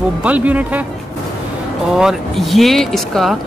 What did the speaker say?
वो bulb unit है और ये इसका।